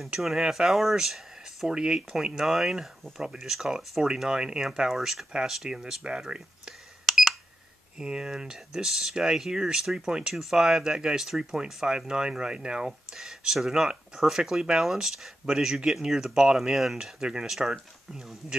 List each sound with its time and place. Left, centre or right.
0.5 s speech: centre
7.1 s beep: centre
8.0 s speech: centre